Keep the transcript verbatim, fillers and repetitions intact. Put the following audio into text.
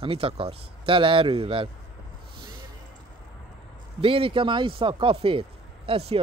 Hát mit akarsz? Tele erővel. Bélike már issza a kafét, eszi.